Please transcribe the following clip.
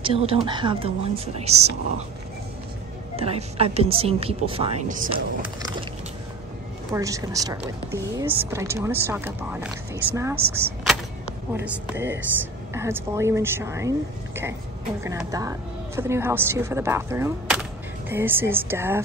Still don't have the ones that I saw that I've been seeing people find, so we're just gonna start with these, but I do want to stock up on face masks. What is this? Adds volume and shine. Okay, we're gonna add that for the new house too, for the bathroom. This is